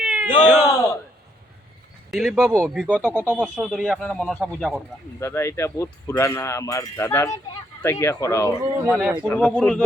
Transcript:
দিলীপ বাবু, বিগত কত বছর ধরে আপনারা মনসা পূজা করেন? দাদা, এটা বহুত পুরানা, আমার দাদার তাগিয়া করা হয়। মানে পূর্বপুরুষ।